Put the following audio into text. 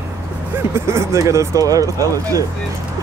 This nigga done stole hella shit.